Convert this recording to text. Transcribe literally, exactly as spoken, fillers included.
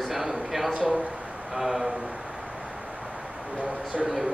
Sound and the council. Um, we want- certainly.